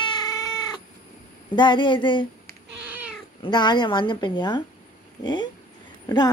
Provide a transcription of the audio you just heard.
ഇതാരെയാ ഇത്? ഇതാരെയാ? മഞ്ഞപ്പനിയാ? ഏ? ഇവിടെ.